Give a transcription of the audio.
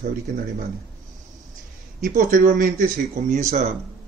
Fabrica en Alemania. Y posteriormente se comienza